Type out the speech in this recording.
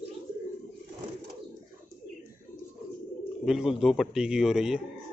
बिल्कुल दो पट्टी की हो रही है।